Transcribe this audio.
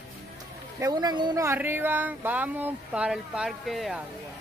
De uno en uno arriba, vamos para el parque de agua.